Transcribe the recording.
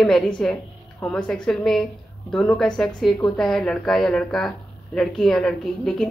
Marriage है। Homosexual में दोनों का सेक्स एक होता है, लड़का या लड़का, लड़की या लड़की, लेकिन।